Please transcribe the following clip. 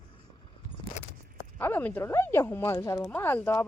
હાલો મિત્રો, લઈ જાઉં માલ સારો માલ તો.